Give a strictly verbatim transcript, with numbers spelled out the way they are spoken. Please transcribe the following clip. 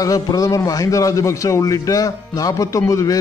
பிரதமர் மஹிந்த ராஜபக்ச உள்ளிட்ட நாற்பத்தொன்பது பேர்.